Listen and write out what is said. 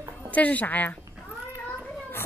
这是啥呀？